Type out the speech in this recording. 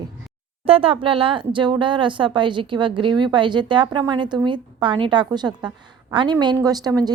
त्यात आपल्याला जेवढा रसा पाहिजे किंवा ग्रेव्ही पाहिजे त्याप्रमाणे तुम्ही पाणी टाकू शकता. आणि मेन गोष्ट म्हणजे.